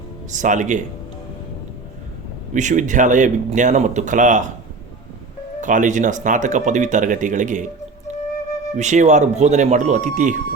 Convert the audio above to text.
ಸಾಲಿಗೆ ವಿಶ್ವವಿದ್ಯಾಲಯ ವಿಜ್ಞಾನ ಮತ್ತು ಕಲಾ ಕಾಲೇಜಿನ ಸ್ನಾತಕ ಪದವಿ ತರಗತಿಗಳಿಗೆ ವಿಷಯವಾರು ಬೋಧನೆ ಮಾಡಲು ಅತಿಥಿ.